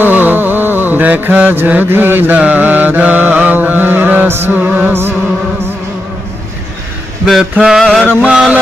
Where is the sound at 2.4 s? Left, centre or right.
Right.